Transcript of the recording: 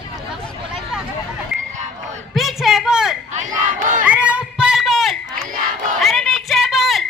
पीछे बोल, अरे ऊपर बोल, अरे नीचे बोल.